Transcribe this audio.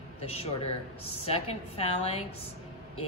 The shorter second phalanx.